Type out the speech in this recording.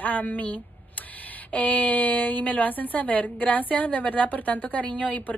A mí. Y me lo hacen saber. Gracias de verdad por tanto cariño y por